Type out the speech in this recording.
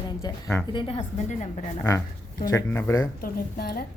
5. ഇതെന്റെ ഹസ്ബൻഡ് നമ്പറാണ്. ചേട്ടൻ നമ്പർ? 94.